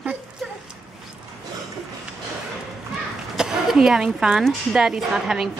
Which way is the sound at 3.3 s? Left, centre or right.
Centre.